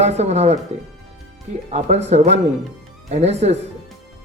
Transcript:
असं म्हणा वाटते की आपण सर्वांनी NSS.